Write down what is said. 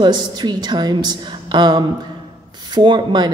Plus 3 times 4 minus